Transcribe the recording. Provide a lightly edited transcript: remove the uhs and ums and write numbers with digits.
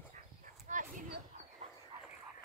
Ha, geliyor.